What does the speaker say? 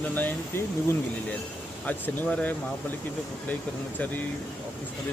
नाही आणि ते निघून गेलेले आहेत. आज शनिवार आहे, महापालिकेचे कुठलाही कर्मचारी ऑफिसमध्ये.